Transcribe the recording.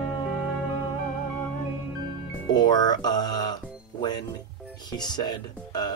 Or when he said,